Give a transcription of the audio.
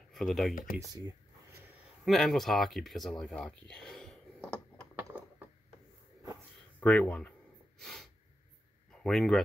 For the Duggee PC. I'm going to end with hockey because I like hockey. Great one. Wayne Gretzky.